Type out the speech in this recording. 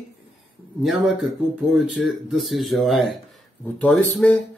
Няма какво повече да се желае. Готови сме.